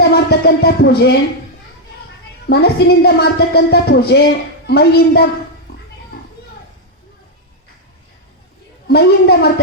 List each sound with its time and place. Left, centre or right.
0.0 s music: left
2.5 s speech: left
8.9 s speech: left